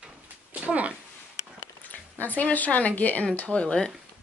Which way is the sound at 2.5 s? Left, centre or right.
Left.